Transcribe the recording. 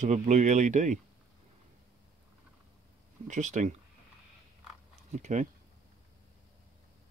Of a blue LED. Interesting. Okay.